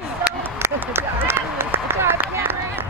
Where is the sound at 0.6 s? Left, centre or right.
Right.